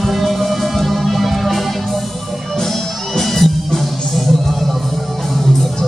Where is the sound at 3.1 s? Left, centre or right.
Centre.